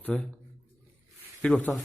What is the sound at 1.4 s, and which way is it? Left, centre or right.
Speech, centre.